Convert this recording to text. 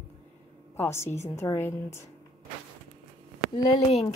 Past season throw-ins. Lily and